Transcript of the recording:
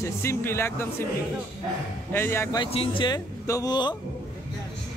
Simple, একদম simple. এই এক ভাই চিনছে তবুও।